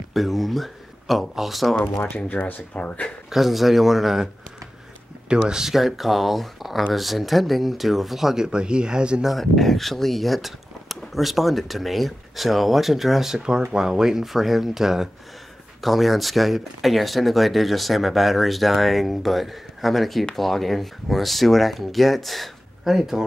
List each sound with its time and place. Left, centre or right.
0.1 s speech: centre
2.1 s speech: left
3.3 s speech: centre
5.5 s speech: centre
8.5 s speech: centre
9.2 s speech: centre